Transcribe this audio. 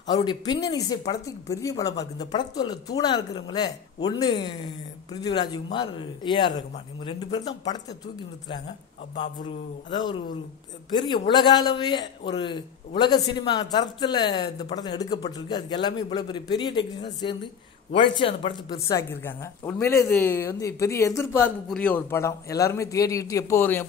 அவருடைய பின்னணி இசை படத்துக்கு பெரிய பலமாக இருக்குது. இந்த படத்தோட தூணாக இருக்கிறவங்களே ஒன்று பிருத்திவிராஜ்குமார், ஏஆர் ரகுமான், இவங்க ரெண்டு பேர் தான் படத்தை தூக்கி நிறுத்துறாங்க. ஒரு அதாவது ஒரு பெரிய உலக அளவே ஒரு உலக சினிமா தரத்தில் இந்த படத்தை எடுக்கப்பட்டிருக்கு. அதுக்கு எல்லாமே இவ்வளோ பெரிய பெரிய டெக்னீஷியன் சேர்ந்து உழைச்சி அந்த படத்தை பெருசாக்கியிருக்காங்க. உண்மையிலே இது வந்து பெரிய எதிர்பார்ப்புக்குரிய ஒரு படம். எல்லாருமே தேடிக்கிட்டு எப்போ வரும்.